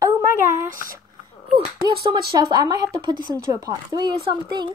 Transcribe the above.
Oh my gosh. Ooh, we have so much stuff. I might have to put this into a part 3 or something.